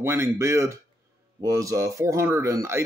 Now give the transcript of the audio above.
Winning bid was 480.